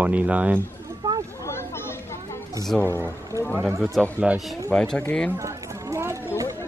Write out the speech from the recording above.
Bonnie Line. So, und dann wird es auch gleich weitergehen.